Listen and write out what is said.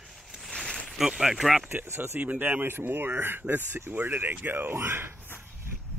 Oh, I dropped it, so it's even damaged more. Let's see, where did it go?